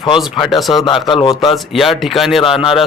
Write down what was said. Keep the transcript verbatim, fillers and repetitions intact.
फौज फाट्यासह दाखल होताच या ठिकाणी राहणाऱ्या.